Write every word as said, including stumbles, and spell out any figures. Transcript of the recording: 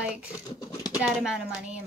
Like that amount of money.